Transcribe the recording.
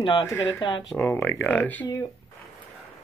Not to get attached. Oh my gosh. So cute.